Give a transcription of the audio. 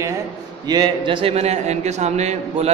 हैं। ये जैसे मैंने इनके सामने बोला।